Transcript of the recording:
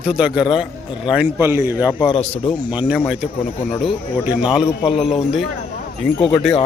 దగ్గర రాయన్పల్లి వ్యాపారస్తుడు మన్యం అయితే కొనుక్కున్నాడు. ఒకటి 4 పళ్ళలో ఉంది, ఇంకొకటి